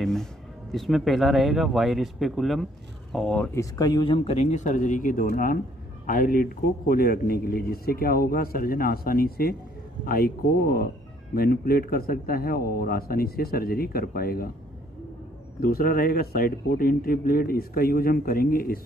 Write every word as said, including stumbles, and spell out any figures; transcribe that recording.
में। इसमें पहला रहेगा वायर स्पेकुलम, और इसका यूज हम करेंगे सर्जरी के दौरान आईलिड को खोले रखने के लिए, जिससे क्या होगा, सर्जन आसानी से आई को मैनिपुलेट कर सकता है और आसानी से सर्जरी कर पाएगा। दूसरा रहेगा side port entry blade, इसका यूज हम करेंगे इस।